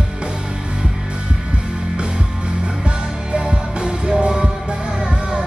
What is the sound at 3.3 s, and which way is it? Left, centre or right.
Music, right.